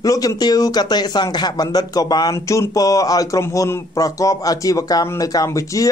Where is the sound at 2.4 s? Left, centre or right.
Left.